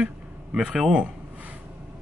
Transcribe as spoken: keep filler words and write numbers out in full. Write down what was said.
Mais frérot.